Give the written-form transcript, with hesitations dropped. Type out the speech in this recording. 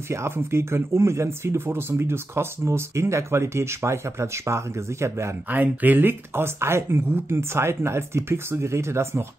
4a 5G können unbegrenzt viele Fotos und Videos kostenlos in der Qualität Speicherplatz sparen gesichert werden. Ein Relikt aus alten guten Zeiten, als die Pixel-Geräte das noch